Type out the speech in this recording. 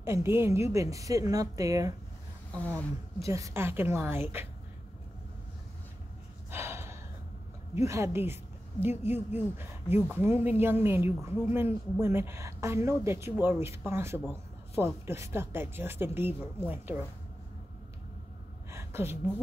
And then you've been sitting up there just acting like you have these, you grooming young men, you grooming women. I know that you are responsible for the stuff that Justin Bieber went through. Because